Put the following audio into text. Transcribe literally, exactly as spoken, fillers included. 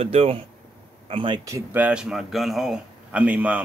Do I might kick bash my gun hole. I mean my.